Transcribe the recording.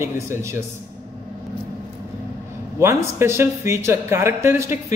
Degrees Celsius. One special feature, characteristic